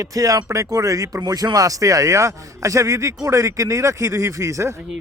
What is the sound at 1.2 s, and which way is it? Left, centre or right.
A man's voice, right.